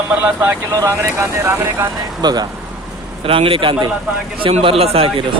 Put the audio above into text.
100ला 6 kilo Rangade कांदे, रांगडे कांदे. बघा, रांगडे कांदे 100ला 6 किलो.